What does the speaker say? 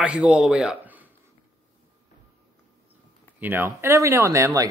I could go all the way up. You know, and every now and then, like,